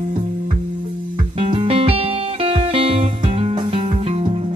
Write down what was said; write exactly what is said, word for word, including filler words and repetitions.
(no speech)